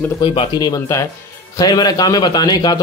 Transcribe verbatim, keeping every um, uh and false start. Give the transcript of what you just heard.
तो कोई बात ही नहीं बनता है। खैर मेरा काम है बताने का। तो।